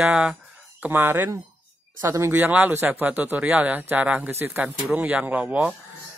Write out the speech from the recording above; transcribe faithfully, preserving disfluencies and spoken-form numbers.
Kemarin satu minggu yang lalu saya buat tutorial ya, cara gesitkan burung yang lowo.